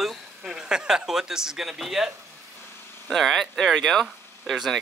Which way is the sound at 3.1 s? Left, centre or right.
Centre.